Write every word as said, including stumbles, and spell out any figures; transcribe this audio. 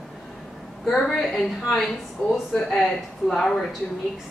Gerber and Heinz also add flour to mix.